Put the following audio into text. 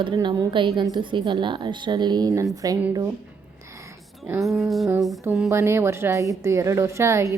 ನಮ್ಮ ಕೈಗಂತೂ ಸಿಗಲ್ಲ. ಅಷ್ಟರಲ್ಲಿ ನನ್ನ ಫ್ರೆಂಡು ತುಂಬಾ ವರ್ಷ ಆಗಿತ್ತು, 2 ವರ್ಷ ಆಗಿತ್ತು.